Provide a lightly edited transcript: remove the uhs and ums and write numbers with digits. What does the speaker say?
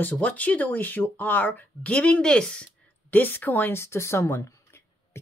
What you do is you are giving these coins to someone.